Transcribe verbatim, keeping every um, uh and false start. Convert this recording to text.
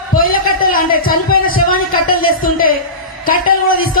పొయ్యిల కట్టెలు అంటే చనిపోయిన శవానికి కట్టెలు తెస్తుంటే కట్టెలు కూడా తీసుకు.